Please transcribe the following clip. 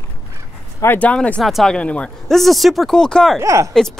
All right, Dominic's not talking anymore. This is a super cool car. Yeah. It's